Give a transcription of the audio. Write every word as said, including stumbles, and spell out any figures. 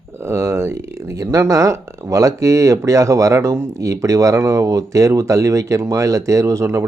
என்னென்னா வழக்கு எப்படியாக வரணும், இப்படி வரணும், தேர்வு தள்ளி வைக்கணுமா இல்லை தேர்வு சொன்னபடி.